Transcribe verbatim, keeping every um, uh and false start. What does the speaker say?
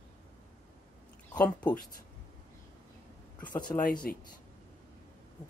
compost to fertilize it.